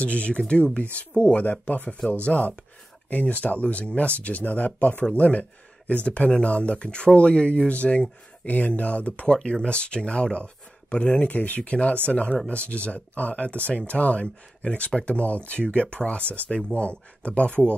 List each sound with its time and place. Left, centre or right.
0.0 s speech: left
2.3 s speech: left
3.1 s speech: left